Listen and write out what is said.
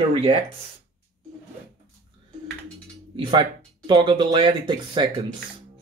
Reacts. If I toggle the LED, it takes seconds.